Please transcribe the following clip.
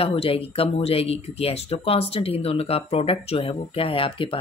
हो जाएगी, कम हो जाएगी, क्योंकि h तो कांस्टेंट है। इन दोनों का प्रोडक्ट जो है वो क्या है आपके पास?